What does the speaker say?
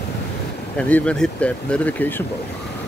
And even hit that notification bell.